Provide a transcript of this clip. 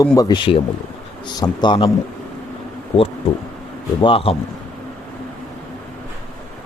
కుటుంబ విషయములు, సంతానము, కోర్టు, వివాహము.